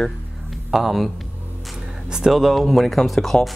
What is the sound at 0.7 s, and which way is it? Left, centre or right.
Speech, centre.